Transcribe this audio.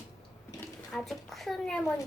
아주 큰 레몬.